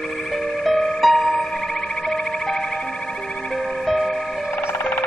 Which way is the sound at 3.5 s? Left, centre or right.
Centre.